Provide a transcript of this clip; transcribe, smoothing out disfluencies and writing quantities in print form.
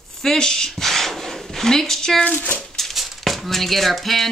Fish mixture. We're gonna get our pan.